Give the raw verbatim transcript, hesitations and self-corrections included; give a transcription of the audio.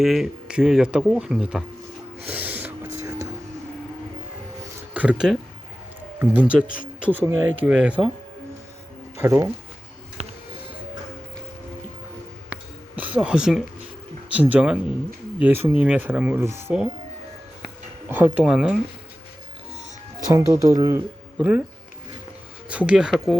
교회였다고 합니다. 어찌됐든 그렇게 문제투성의 교회에서 바로 허신 진정한 예수님의 사람으로서 활동하는 성도들을 소개하고.